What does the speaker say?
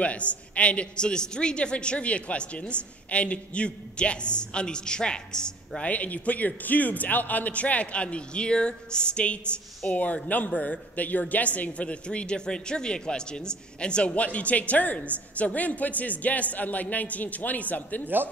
U.S. And so there's three different trivia questions, and you guess on these tracks, right? And you put your cubes out on the track on the year, state, or number that you're guessing for the three different trivia questions. And so what you take turns. So Rhim puts his guess on like 1920 something. Yep.